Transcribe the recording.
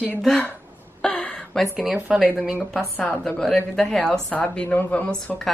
Mas que nem eu falei domingo passado, agora é vida real, sabe? Não vamos focar.